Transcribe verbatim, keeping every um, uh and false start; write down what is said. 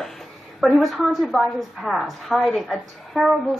But he was haunted by his past, hiding a terrible